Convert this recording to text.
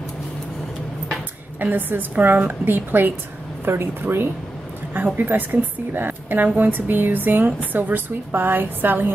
And this is from the plate 33. I hope you guys can see that. And I'm going to be using Silversweet by Sally.